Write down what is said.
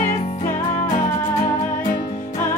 Time.